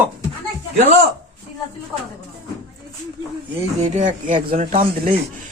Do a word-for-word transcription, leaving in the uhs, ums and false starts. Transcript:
গেল। এই যে এটা এক- একজনে টান দিলেই।